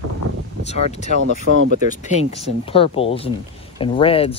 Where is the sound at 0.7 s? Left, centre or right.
Centre.